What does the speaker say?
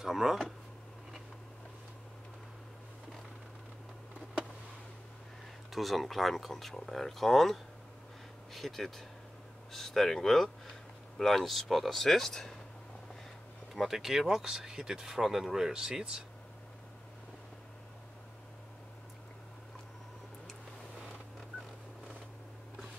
Camera. Two-zone climate control, aircon, heated steering wheel, blind spot assist, automatic gearbox, heated front and rear seats.